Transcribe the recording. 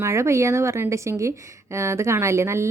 മഴ പെയ്യാന്ന് പറഞ്ഞിട്ടുണ്ടെങ്കിൽ അത് കാണാനില്ലേ, നല്ല.